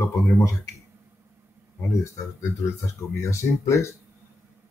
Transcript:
Lo pondremos aquí, ¿vale? Dentro de estas comillas simples.